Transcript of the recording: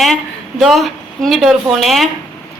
இதோ இங்கிட்ட ஒரு ஃபோனு.